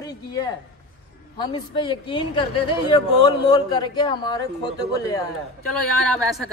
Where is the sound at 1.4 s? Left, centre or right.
Centre.